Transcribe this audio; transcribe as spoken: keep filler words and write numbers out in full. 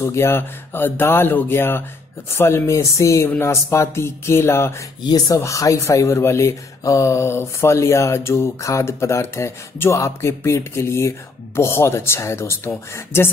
हो गया, दाल हो गया, फल में सेब, नाशपाती, केला, ये सब हाई फाइबर वाले फल या जो खाद्य पदार्थ हैं जो आपके पेट के लिए बहुत अच्छा है दोस्तों। जैसे।